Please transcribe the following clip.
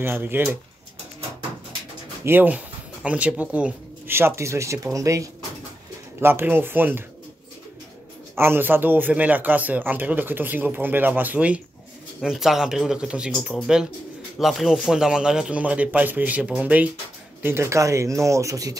Grele. Eu am început cu 17 porumbei. La primul fond am lăsat două femele acasă, am pierdut decât un singur porumbel la Vaslui. În țară am pierdut decât un singur porumbel. La primul fond am angajat un număr de 14 porumbei, dintre care 9 sosiți.